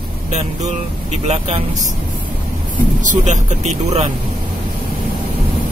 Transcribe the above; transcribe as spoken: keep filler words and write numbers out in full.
Dan Dul di belakang sudah ketiduran.